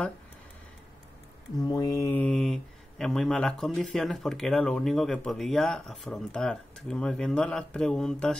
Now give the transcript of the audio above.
En muy malas condiciones porque era lo único que podía afrontar. Estuvimos viendo las preguntas.